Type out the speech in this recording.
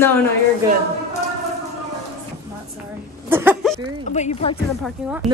No, no, you're good. I'm not sorry. But you parked in the parking lot?